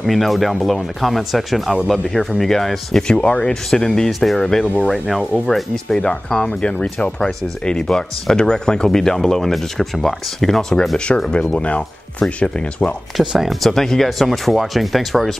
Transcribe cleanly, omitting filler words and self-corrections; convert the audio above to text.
Me know down below in the comment section. I would love to hear from you guys. If you are interested in these, they are available right now over at eastbay.com. Again, retail price is 80 bucks. A direct link will be down below in the description box. You can also grab the shirt available now, free shipping as well. Just saying. So thank you guys so much for watching. Thanks for all your